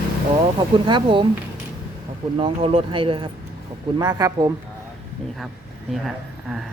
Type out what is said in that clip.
อ๋อขอบคุณครับผม ขอบคุณน้องเขาลดให้ด้วยครับ ขอบคุณมากครับผม นี่ครับ นี่ครับ